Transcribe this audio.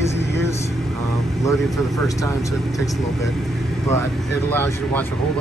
Easy to use, loading for the first time, so it takes a little bit, but it allows you to watch a whole